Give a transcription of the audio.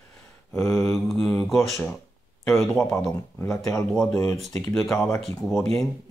Gauche, droit, pardon. Latéral droit de cette équipe de Karabakh qui couvre bien.